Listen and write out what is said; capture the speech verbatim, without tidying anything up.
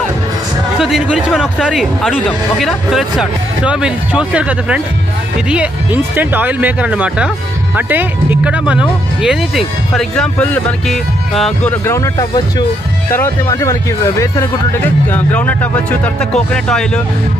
So దీని గురించి మనం ఒకసారి అడుగుదాం, ఓకేనా? So let's start. So మీరు చూస్తారు కదా ఫ్రెండ్స్, ఇది instant oil maker అన్నమాట. అంటే ఇక్కడ మనం anything, for example మనకి గ్రౌండ్ నట్ అవ్వచ్చు, తర్వాత ఏమంటే మనకి వేరుశనగ గుడ్లు ఉంటాయి, గ్రౌండ్ నట్ అవ్వచ్చు, తర్వాత కోకోనట్ ఆయిల్.